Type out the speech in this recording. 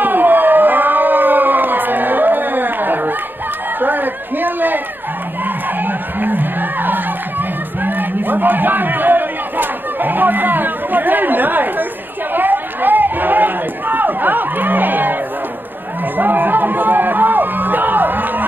Oh, yeah. Trying to kill it. One more time. One more time. Very nice. Okay.